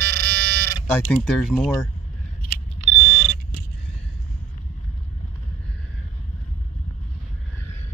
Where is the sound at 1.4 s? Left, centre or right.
Centre.